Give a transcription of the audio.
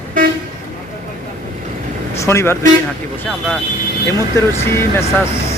শনিবার দুই দিন হাটটি বসে। আমরা এই মুহূর্তে রয়েছি মেসার্স।